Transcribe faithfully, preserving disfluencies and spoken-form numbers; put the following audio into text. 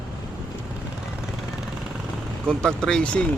Contact tracing.